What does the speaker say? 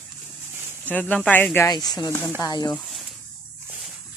Sunod lang tayo, guys. Sunod lang tayo.